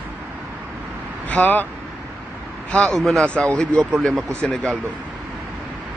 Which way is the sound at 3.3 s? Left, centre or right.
Centre.